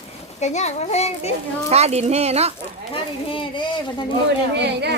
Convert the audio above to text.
ก็ยากมาแพงติ ค่าดินแห่เนาะ ค่าดินแห่เด้มันทัน มือดินแห่ได้